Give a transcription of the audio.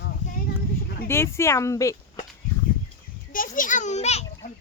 देसी आंबे. देसी आंबे.